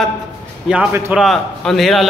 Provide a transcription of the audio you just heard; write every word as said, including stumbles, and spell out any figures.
यहाँ पे थोड़ा अंधेरा।